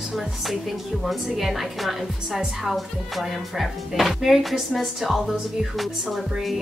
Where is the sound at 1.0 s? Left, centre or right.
Centre.